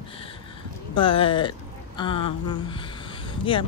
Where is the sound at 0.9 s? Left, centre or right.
Centre.